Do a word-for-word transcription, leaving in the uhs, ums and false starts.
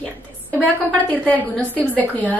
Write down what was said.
Hoy voy a compartirte algunos tips de cuidado.